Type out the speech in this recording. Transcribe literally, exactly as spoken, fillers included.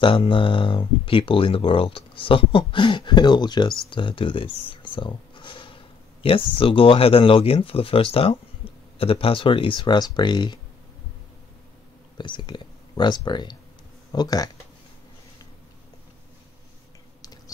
Than uh, people in the world. So we'll just uh, do this. So yes, so go ahead and log in for the first time. The password is Raspberry, basically Raspberry. Okay.